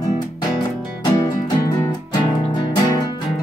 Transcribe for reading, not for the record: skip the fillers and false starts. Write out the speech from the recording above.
(no speech)